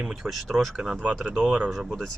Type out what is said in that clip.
Хоч трошки на 2-3 долари вже буде.